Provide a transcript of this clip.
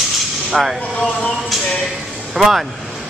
All right. Come on.